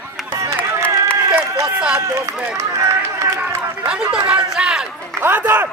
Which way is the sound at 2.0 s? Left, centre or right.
Right.